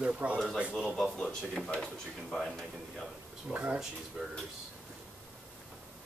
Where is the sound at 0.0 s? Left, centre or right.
Centre.